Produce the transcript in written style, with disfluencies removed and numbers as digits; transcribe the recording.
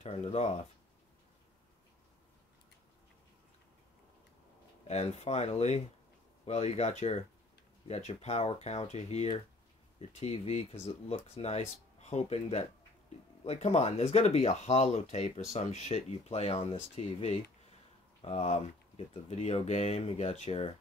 Turn it off. And finally, well, you got your power counter here, your TV, because it looks nice, hoping that, like, come on, there's gonna be a holotape or some shit you play on this TV. You get the video game, you got your